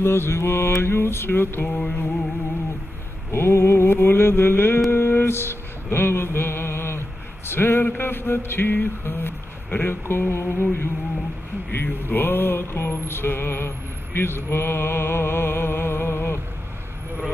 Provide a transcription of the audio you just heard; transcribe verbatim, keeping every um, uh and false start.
Называют святою. Поле да лес, да вода, церковь над тихой рекою и в два оконца изба.